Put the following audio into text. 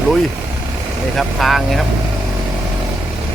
ลุย นี่ครับทางไงครับ